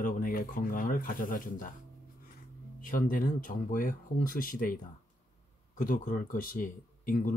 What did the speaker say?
여러분에게 건강을 가져다 준다. 현대는 정보의 홍수 시대이다. 그도 그럴 것이 인구는.